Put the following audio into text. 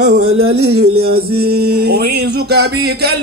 والعلي العظيم. أعيذك بك.